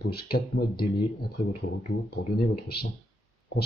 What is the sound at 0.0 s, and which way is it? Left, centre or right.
Speech, left.